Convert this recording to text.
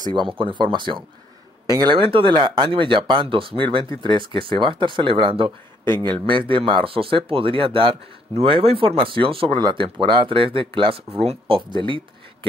Sí, vamos con información. En el evento de la Anime Japan 2023 que se va a estar celebrando en el mes de marzo, se podría dar nueva información sobre la temporada 3 de Classroom of the Elite, que